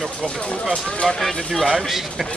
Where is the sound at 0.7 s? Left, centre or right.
Left.